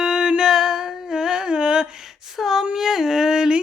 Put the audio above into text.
Samyeli.